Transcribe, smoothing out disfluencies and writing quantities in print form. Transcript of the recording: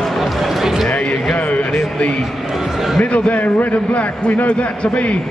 There you go, and in the middle there, red and black, we know that to be